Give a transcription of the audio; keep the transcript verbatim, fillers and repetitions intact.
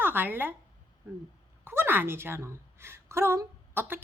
갈래? 음, 그건 아니잖아. 그럼 어떻게?